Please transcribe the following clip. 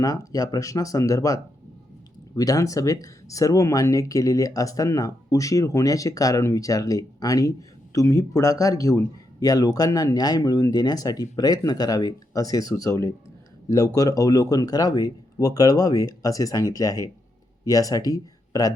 या प्रश्नासंदर्भात विधानसभेत सर्व मान्य केलेले असताना उशीर होण्याचे कारण विचारले आणि तुम्ही पुढाकार घेऊन या लोकांना न्याय मिळवून देण्यासाठी प्रयत्न करावे असे सुचवले. लवकर अवलोकन करावे व कळवावे असे सांगितले आहे. यासाठी.